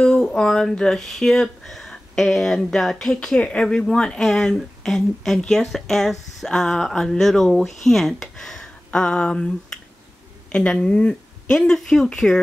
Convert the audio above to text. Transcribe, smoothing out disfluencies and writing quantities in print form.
On the ship, and take care, everyone. And just as a little hint, in the future.